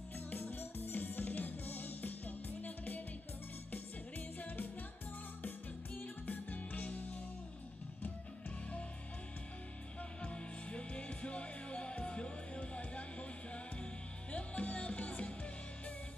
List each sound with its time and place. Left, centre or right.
0.3 s music: left
5.9 s music: left
10.2 s music: left
14.3 s music: left